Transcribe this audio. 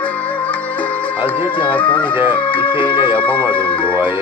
Hazreti Hasan ile Hüseyin'e yapamadığım duayı.